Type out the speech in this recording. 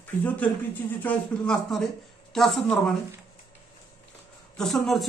फिजिओथेरपीची जी choice filling असणार आहे त्या संदर्भाने, जसं नर्सिंग.